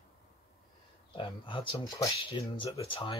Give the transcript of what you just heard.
I had some questions at the time.